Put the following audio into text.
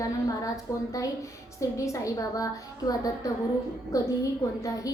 गजानन महाराज, कोणताही शिर्डी साईबाबा किंवा दत्तगुरू कधीही कोणत्याही.